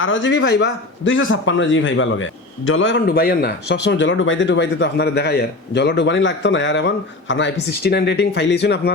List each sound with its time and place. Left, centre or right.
0.0 s a man's voice: left